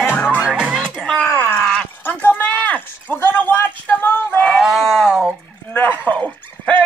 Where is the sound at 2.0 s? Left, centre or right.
Left.